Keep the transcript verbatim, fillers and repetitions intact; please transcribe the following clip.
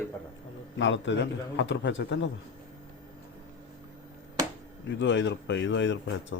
ನಲ್ವತ್ತೈದು ಹತ್ತು ರೂಪಾಯಿ ಹೆಚ್ಚೈತೇನು ಅದು? ಇದು ಐದು ರೂಪಾಯಿ, ಇದು ಐದು ರೂಪಾಯಿ ಹೆಚ್ಚದ.